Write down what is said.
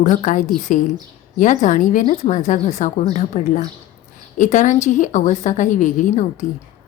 पुढं काय दिसेल या जाणीवेनंच माझा घसा कोरडा पडला. इतरांचीही अवस्था काही वेगळी नव्हती.